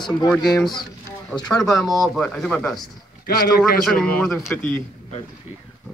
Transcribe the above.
Some board games. I was trying to buy them all, but I did my best. Still representing more than 50.